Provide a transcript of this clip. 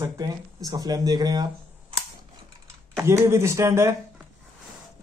सकते हैं, इसका फ्लेम देख रहे हैं आप। ये भी विद स्टैंड है।